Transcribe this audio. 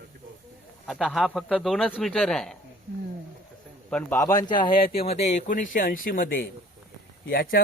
आता हा फक्त 2च मीटर आहे, पण बाबांच्या हयातीमध्ये 1980 मध्ये याच्या.